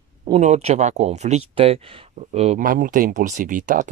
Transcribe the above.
Uneori ceva conflicte, mai multă impulsivitate.